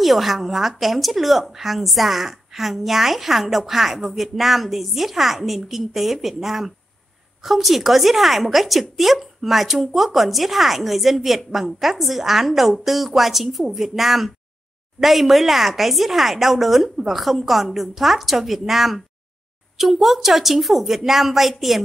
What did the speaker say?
Nhiều hàng hóa kém chất lượng, hàng giả, hàng nhái, hàng độc hại vào Việt Nam để giết hại nền kinh tế Việt Nam. Không chỉ có giết hại một cách trực tiếp mà Trung Quốc còn giết hại người dân Việt bằng các dự án đầu tư qua chính phủ Việt Nam. Đây mới là cái giết hại đau đớn và không còn đường thoát cho Việt Nam. Trung Quốc cho chính phủ Việt Nam vay tiền.